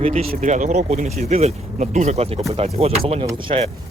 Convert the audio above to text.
2009 року, 1,6 дизель на дуже класній комплектації. Отже, в салоні нас зустрічає.